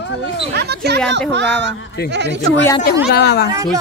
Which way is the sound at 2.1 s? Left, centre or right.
Right.